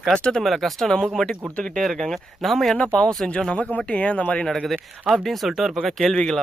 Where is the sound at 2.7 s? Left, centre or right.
Centre.